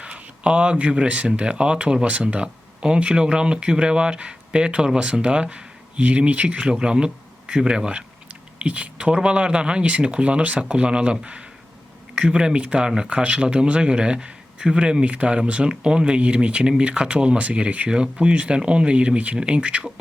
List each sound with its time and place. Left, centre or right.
0.0 s speech: right
6.0 s speech: right
6.7 s speech: right
7.9 s a sound: right
8.6 s speech: right
15.0 s speech: right
17.8 s speech: right
19.4 s speech: right